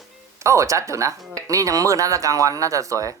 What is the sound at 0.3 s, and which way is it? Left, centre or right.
Speech, right.